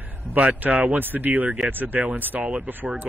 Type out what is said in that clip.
But once the dealer gets it, they'll install it before it goes.